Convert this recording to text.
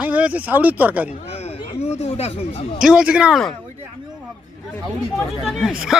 আমি ভেবেছি সাউরির তরকারি। আমিও তো ওটা শুনছি। ঠিক বলছি কিনা বলো? ওইটা আমিও ভাবছি।